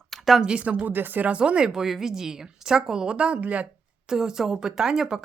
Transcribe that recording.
Там дійсно буде сіра зона і бойові дії. Ця колода для цього питання.